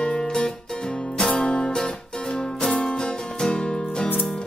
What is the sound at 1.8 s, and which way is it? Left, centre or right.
Music, centre.